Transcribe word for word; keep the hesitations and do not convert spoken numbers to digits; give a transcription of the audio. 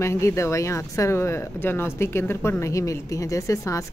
महंगी दवाइयाँ अक्सर जन औषधि केंद्र पर नहीं मिलती हैं, जैसे सांस।